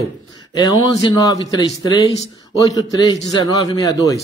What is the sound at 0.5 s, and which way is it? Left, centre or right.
Speech, centre.